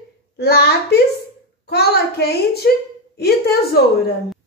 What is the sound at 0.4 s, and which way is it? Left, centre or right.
A woman's voice, left.